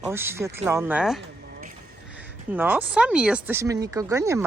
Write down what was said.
Oświetlone. No, sami jesteśmy, nikogo nie ma.